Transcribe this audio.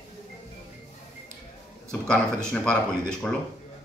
Αυτό που κάνουμε φέτος είναι πάρα πολύ δύσκολο.